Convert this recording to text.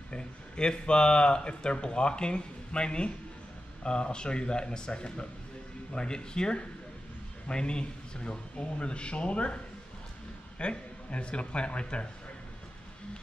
Okay. If they're blocking my knee, I'll show you that in a second, but when I get here, my knee is gonna go over the shoulder, okay, and it's gonna plant right there.